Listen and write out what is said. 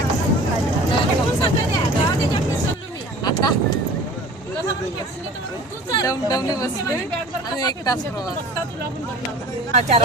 आता दमदमने बसले आणि एक तास प्रवास.